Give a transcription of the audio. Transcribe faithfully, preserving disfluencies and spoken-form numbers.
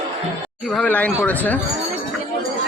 কিভাবে লাইন পড়েছে।